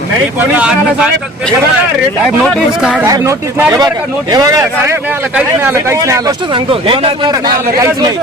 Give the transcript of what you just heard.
नाही, कोणीच नाही आलं साहेब. हे बघा, साहेब, नोटीस, साहेब, नोटीस नाही आली बरं का? नोटीस हे बघा, साहेब. नाही आलं, काहीच नाही आलं, काहीच नाही आलं. गोष्ट सांगतो. कोणाच्याच नाही आलं, काहीच नाही.